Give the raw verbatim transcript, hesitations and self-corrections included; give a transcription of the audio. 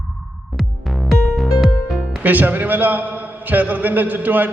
ഈ ശബരിമല ക്ഷേത്രത്തിന്റെ ചുറ്റുമായിട്ട്.